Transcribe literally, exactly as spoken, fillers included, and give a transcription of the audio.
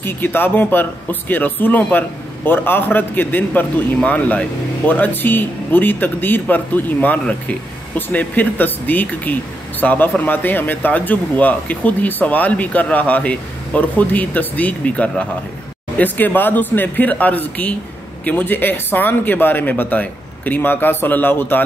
की किताबों पर, उसके रसूलों पर और आखिरत के दिन पर तू ईमान लाए और अच्छी बुरी तकदीर पर तू ईमान रखे। उसने फिर तस्दीक की। सहाबा फरमाते हैं, हमें ताज्जुब हुआ कि ख़ुद ही सवाल भी कर रहा है और ख़ुद ही तस्दीक भी कर रहा है। इसके बाद उसने फिर अर्ज़ की कि मुझे एहसान के बारे में बताएं। करीम आका सल्लल्लाहु।